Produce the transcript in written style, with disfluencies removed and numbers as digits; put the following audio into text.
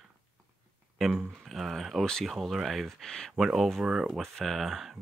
OC holder. I've went over with the